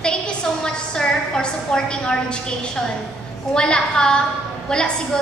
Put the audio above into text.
Thank you so much, sir, for supporting our education. Kung wala ka, wala siguro.